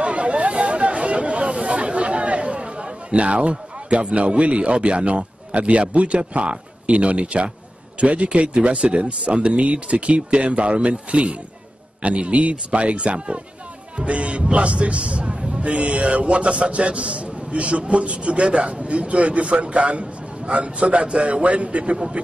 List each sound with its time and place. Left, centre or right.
0.0 s chatter: right
8.0 s a man's voice: right